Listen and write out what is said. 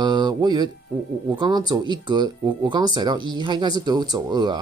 我以为我刚刚走一格，我刚刚甩到一，他应该是给我走二啊。